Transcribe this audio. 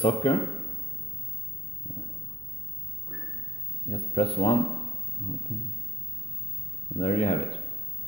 Soccer. Just press 1 and there you have it.